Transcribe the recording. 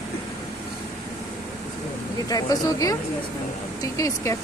ये ट्राइपस हो गया, ठीक है। इसका।